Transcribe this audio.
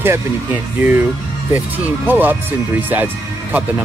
Kip and you can't do 15 pull-ups in 3 sets, cut the number.